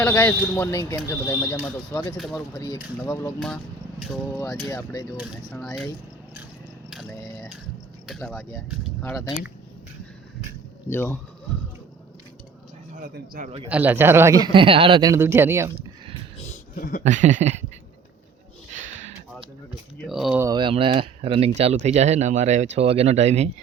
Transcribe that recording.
Hello guys, good morning. કેમ છો બધા? મજામાં? તો સ્વાગત છે તમારું ફરી એક નવા વ્લોગમાં. તો આજે આપણે જો મહેસાણા આવ્યા અને કેટલા વાગ્યા? 3:30. જો, એટલે 4 વાગ્યા, 3:30 તો ઉઠ્યા નહીં આપણે. તો હવે હમણાં રનિંગ ચાલુ થઈ જશે ને અમારે 6 વાગ્યાનો ટાઈમ છે.